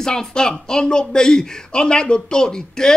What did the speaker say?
Enfants, on obéit, on a l'autorité.